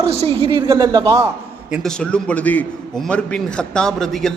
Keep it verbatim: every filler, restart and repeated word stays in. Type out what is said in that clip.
செய்கிறீர்கள் அல்லவா என்று சொல்லும் பொழுது உமர் பின் ஹத்தாப் ரதியல்லாஹு.